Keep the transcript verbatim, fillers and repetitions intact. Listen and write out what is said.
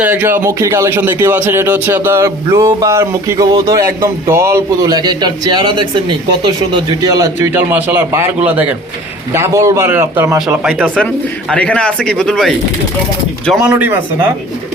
একজন মুখির কালেকশন দেখতে পাচ্ছেন, এটা হচ্ছে আপনার ব্লু বার মুখী কবুতর, একদম ডল পুতুল। এক একটা চেহারা দেখছেন নি কত সুন্দর, জুটিওয়ালা চুইটাল মাশাআল্লাহ। বারগুলা দেখেন, ডাবল বারের আপনার মাশাআল্লাহ পাইতাছেন। আর এখানে আছে কি পুতুল ভাই? জমানো ডিম আছে না?